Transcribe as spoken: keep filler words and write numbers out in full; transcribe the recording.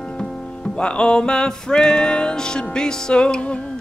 Why all my friends should be so.